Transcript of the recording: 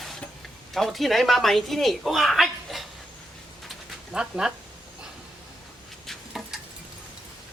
เอาที่ไหนมาใหม่ที่นี่ว้าย นักนัก